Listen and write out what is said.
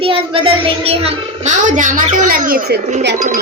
ইতিহাস বদল দেঙ্গে হাম। মা, ও জামাতেও লাগিয়েছে, তুমি দেখো।